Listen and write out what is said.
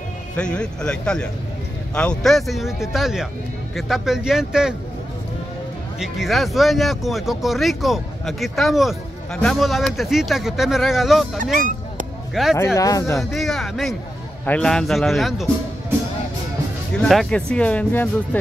Señorita, a la Italia. A usted, señorita Italia, que está pendiente y quizás sueña con el coco rico. Aquí estamos, andamos la ventecita que usted me regaló también. Gracias, Dios la bendiga, amén. Ahí la anda la venta. O sea que sigue vendiendo usted.